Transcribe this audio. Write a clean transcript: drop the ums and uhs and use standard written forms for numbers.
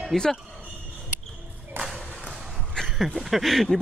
你射。你。